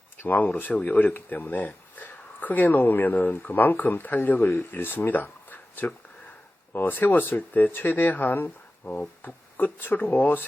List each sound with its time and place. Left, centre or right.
0.3 s speech: left